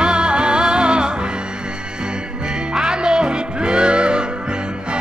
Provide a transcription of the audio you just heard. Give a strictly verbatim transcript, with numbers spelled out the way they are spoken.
I know he do.